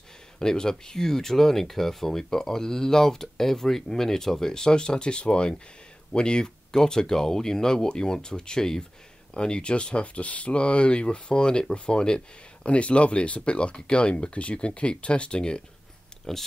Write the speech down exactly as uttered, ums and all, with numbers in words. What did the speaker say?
And it was a huge learning curve for me, but I loved every minute of it. So satisfying when you've got a goal, you know what you want to achieve, and you just have to slowly refine it, refine it. And it's lovely. It's a bit like a game because you can keep testing it and